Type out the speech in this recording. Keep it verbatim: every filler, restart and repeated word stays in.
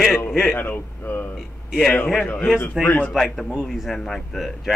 Here, here, no, uh, yeah, here, here's the thing with like the movies and like the